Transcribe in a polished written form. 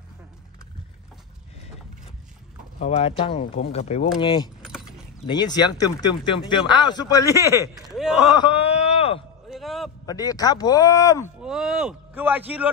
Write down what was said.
เพราะว่าตั้งผมกับไปวงไง ได้ยินเสียงตึมตึมตึมตึม อ้าว ซุปเปอร์ลี่ โอ้โห สวัสดีครับ สวัสดีครับผม โอ้ คือว่าขี่รถ